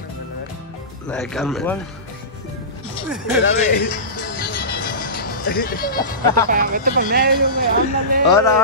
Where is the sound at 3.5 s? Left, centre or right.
Left.